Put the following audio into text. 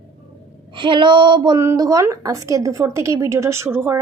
Hello বন্ধুগণ, আজকে দুপুর থেকে ভিডিওটা শুরু করা।